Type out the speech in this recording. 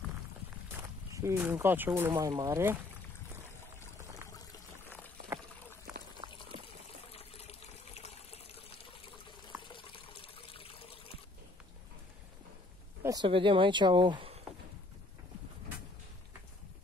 Și încoace unul mai mare. Hai să vedem aici o.